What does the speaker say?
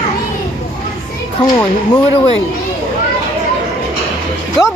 Come on, move it away. Go.